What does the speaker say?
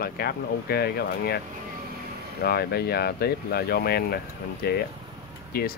Là cáp nó ok các bạn nha. Rồi bây giờ tiếp là do men nè, mình chia.